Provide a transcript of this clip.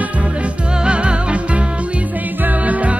Coração, Luísa e Galata.